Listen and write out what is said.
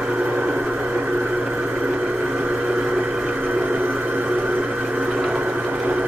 (no speech)